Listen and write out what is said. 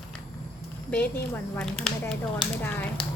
เบสนี่วันๆถ้าไม่ได้ดอนไม่ได้